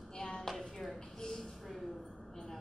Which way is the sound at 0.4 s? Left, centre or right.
Centre.